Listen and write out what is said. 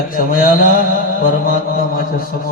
समयाला परमात्मा माझ्या समोर.